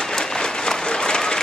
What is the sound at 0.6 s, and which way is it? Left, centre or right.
Applause, left.